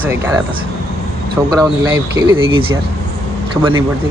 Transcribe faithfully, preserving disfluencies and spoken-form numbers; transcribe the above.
ક્યારે થશે? છોકરાઓની લાઈફ કેવી થઈ ગઈ છે યાર, ખબર નહીં પડતી.